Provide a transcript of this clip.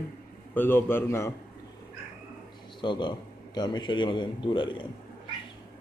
But it's all better now. Still though, gotta make sure you don't do that again.